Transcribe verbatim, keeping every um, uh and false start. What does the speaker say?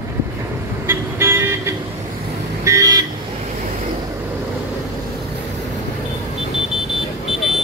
(no speech)